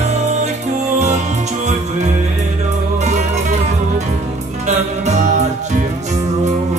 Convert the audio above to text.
Ơi cuốn trôi về đâu, nắng đã chìm sâu.